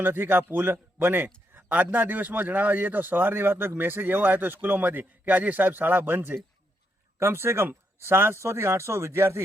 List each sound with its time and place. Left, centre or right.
0.0 s a man's voice: right